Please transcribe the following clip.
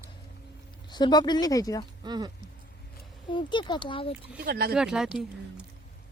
सोनपापडी नाही खायची का? तिखट लागत. तिखट लागत. तिखट लागती.